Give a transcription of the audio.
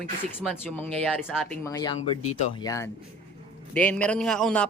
To 6 months yung mangyayari sa ating mga young bird dito. Yan. Then meron nga akong